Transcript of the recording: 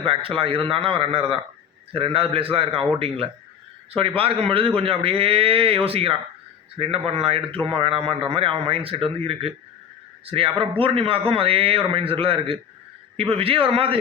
இப்போ ஆக்சுவலாக இருந்தான்னா அவன் ரன்னர் தான். சரி, ரெண்டாவது பிளேஸ் தான் இருக்கான் ஓட்டிங்கில். ஸோ அப்படி பார்க்கும் பொழுது கொஞ்சம் அப்படியே யோசிக்கிறான், சரி என்ன பண்ணலாம், எடுத்துருமா வேணாமான்ற மாதிரி அவன் மைண்ட் செட் வந்து இருக்குது. சரி, அப்புறம் பூர்ணிமாவுக்கும் அதே ஒரு மைண்ட் செட்டில் தான் இருக்குது. இப்போ விஜயவர்மாவுக்கு.